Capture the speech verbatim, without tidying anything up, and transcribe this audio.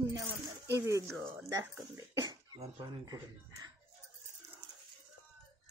చిన్నగా ఉన్నది ఇది, దాక్కుంది. దానిపైన ఇంకోటి ఉంది.